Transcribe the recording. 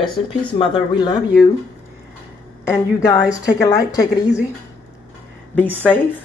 Rest in peace, Mother. We love you. And you guys take it light, take it easy. Be safe.